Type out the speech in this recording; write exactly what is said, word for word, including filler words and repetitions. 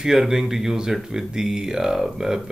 If you are going to use it with the uh, uh,